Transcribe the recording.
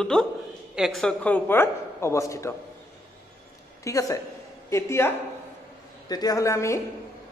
X অক্ষৰ ওপৰত অৱস্থিত। ঠিক আছে, এতিয়া তেতিয়াহ'লে আমি।